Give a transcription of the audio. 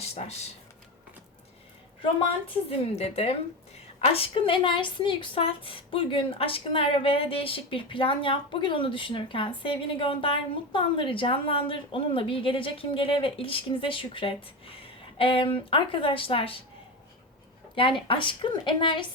Arkadaşlar. Romantizm dedim. Aşkın enerjisini yükselt. Bugün aşkını ara ve değişik bir plan yap. Bugün onu düşünürken sevgini gönder, mutlu anları canlandır. Onunla bir gelecek imgele ve ilişkinize şükret. Arkadaşlar, yani aşkın enerjisi